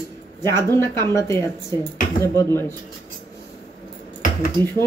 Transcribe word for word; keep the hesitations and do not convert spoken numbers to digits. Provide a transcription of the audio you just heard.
জাদু না কামড়াতে যাচ্ছে, যে বদমাইশ ভীষণ।